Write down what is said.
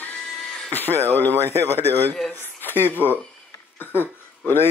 Yeah, only man ever there with. Yes. People. When I